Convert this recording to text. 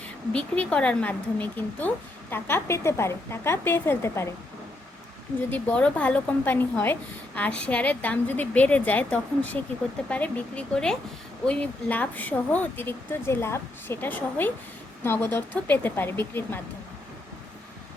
বিক্রি করার মাধ্যমে কিন্তু টাকা পেতে পারে, টাকা পেয়ে ফেলতে পারে। যদি বড় ভালো কোম্পানি হয় আর শেয়ারের দাম যদি বেড়ে যায়, তখন সে কী করতে পারে? বিক্রি করে ওই লাভ সহ, অতিরিক্ত যে লাভ সেটা সহই নগদ অর্থ পেতে পারে বিক্রির মাধ্যমে।